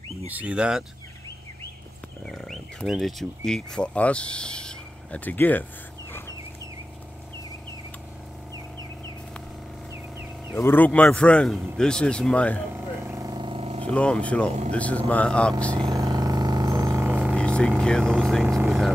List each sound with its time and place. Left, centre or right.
0.3 s speech: centre
2.2 s speech: centre
10.5 s speech: centre
12.7 s vehicle: centre
13.8 s speech: centre
15.7 s a sound: centre
17.4 s speech: centre